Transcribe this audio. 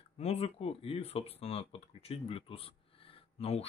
музыку и, собственно, подключить Bluetooth наушники.